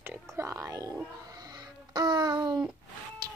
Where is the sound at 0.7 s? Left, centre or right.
Right.